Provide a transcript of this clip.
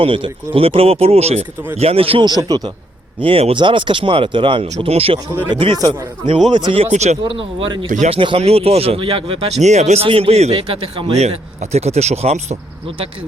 Виконуйте. Коли правопорушення. Я не чув, щоб тут. Ні, от зараз кошмарите, реально. Бо тому що, дивіться, не вулиці є Ми до вас куча. культурно говоримо, ніхто Я ж не хамлю теж. нічого. Ну як, ви перші почали зразу Ні, ви своїм виїдете. мені тикати, хамити. Ні. А тикати що, хамство? Ну так.